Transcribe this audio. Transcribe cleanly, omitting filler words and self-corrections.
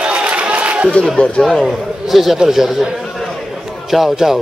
Lucia di Borgia, 1-1. Sì, sì, appena sì. Ciao, ciao.